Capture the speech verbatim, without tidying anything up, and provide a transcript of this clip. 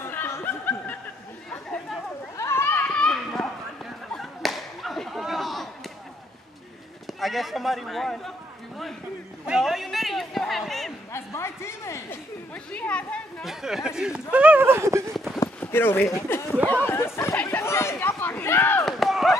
I guess somebody won. Wait, no, you didn't. You still have him. That's my teammate. Well, she has hers, no? Get over here. No!